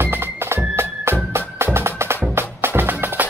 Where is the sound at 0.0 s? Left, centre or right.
Right.